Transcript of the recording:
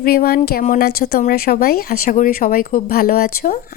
Everyone, কেমন আছো তোমরা সবাই? আশা করি সবাই খুব ভালো আছো।